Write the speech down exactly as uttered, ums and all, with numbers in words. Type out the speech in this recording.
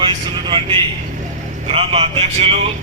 వహిస్తున్నటువంటి గ్రామ అధ్యక్షులు.